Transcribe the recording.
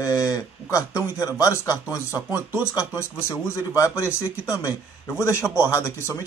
O cartão, vários cartões da sua conta, todos os cartões que você usa, ele vai aparecer aqui também. Eu vou deixar borrado aqui somente.